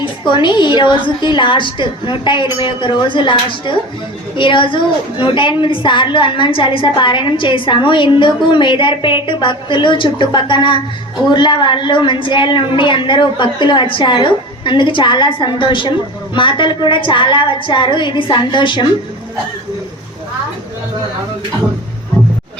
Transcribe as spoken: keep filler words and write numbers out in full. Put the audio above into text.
తీసుకొని ఈ రోజుకి లాస్ట్ నూట ఇరవై ఒక రోజు లాస్ట్. ఈరోజు నూట ఎనిమిది సార్లు హనుమాన్ చాలీసా పారాయణం చేశాము. ఇందుకు మేదర్పేట భక్తులు, చుట్టుపక్కన ఊర్ల వాళ్ళు, మంచిర్యాల నుండి అందరూ భక్తులు వచ్చారు. అందుకు చాలా సంతోషం. మాతలు కూడా చాలా వచ్చారు. ఇది సంతోషం.